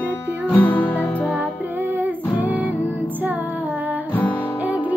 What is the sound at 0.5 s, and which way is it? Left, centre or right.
Music, left.